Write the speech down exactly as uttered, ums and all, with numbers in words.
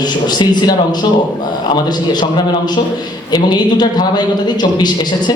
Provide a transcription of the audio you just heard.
সিলসিলার অংশ, আমাদের সংগ্রামের অংশ, এবং এই দুটার ধারাবাহিকতা দিয়ে চব্বিশ এসেছে।